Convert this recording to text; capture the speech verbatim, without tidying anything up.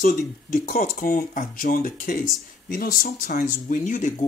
So the, the court can adjourn the case. You know, sometimes when you they go